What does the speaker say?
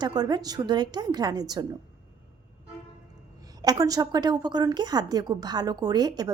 করবেন সুন্দর একটা ঘ্রাণের জন্য। এখন সবকটা উপকরণকে হাত দিয়ে খুব ভালো করে এভাবে।